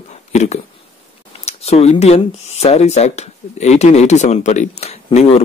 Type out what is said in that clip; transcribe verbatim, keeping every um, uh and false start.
இருக்கு. So Indian Sarees Act eighteen eighty seven படி நீங்கள் ஒரு